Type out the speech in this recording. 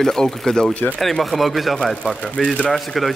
Ook een cadeautje. En ik mag hem ook weer zelf uitpakken. Een beetje het raarste cadeautje.